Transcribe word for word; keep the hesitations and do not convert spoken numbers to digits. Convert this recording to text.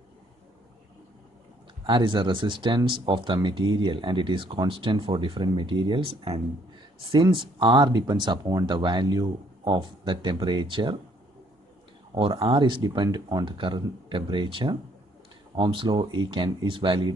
R is a resistance of the material and it is constant for different materials, and since R depends upon the value of the temperature, or R is depend on the current temperature, Ohm's law can is valid.